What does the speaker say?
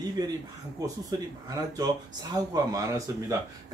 이별이 많고 수술이 많았죠. 사고가 많았습니다.